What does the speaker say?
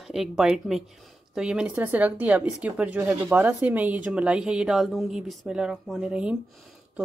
एक बाइट में। तो ये मैंने इस तरह से रख दिया। अब इसके ऊपर जो है दोबारा से मैं ये जो मलाई है ये डाल दूँगी। बिस्मिल्लाहिर्रहमानिर्रहीम। तो।